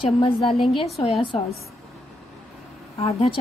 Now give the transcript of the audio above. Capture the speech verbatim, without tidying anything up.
चम्मच डालेंगे soya sauce, आधा।